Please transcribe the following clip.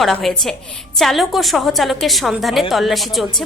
করা হয়েছে। চালক ও সহচালকের সন্ধানে তল্লাশি চলছে।